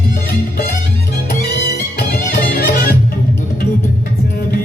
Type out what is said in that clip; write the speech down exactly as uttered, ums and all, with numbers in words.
കുന്നത്തു വെച്ച.